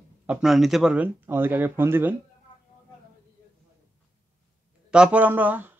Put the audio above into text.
আপনারা নিতে পারবেন, আমাদেরকে আগে ফোন দিবেন। তারপর আমরা